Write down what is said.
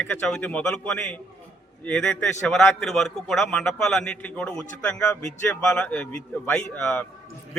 చవితి మొదలుకొని ఏదైతే శివరాత్రి వరకు కూడా మండపాలన్నింటినీ కూడా ఉచితంగా విద్య ఇవ్వాల.